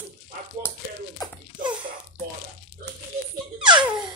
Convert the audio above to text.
A qualquer um. Então pra fora. Tô envelhecendo.